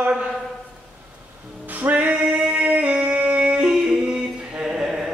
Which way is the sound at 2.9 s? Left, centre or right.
Right.